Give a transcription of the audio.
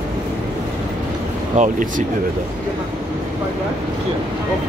هاو ال ICE هذا.